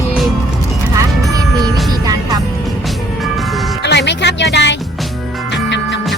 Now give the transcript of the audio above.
นะคะที่มีวิธีการทำ อร่อยไหมครับโยได นำนำนำน